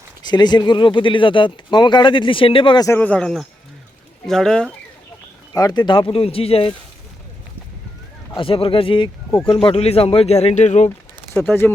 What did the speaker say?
Selection करून रोपं दिली जातात. मामा, काढा तिथली शेंडे बघा सर्व झाडांना. झाडं 8 ते 10 फूट उंचीची आहेत. अशा प्रकारची कोकण भाटोली जांभळ गॅरंटेड रोप स्वतःचे.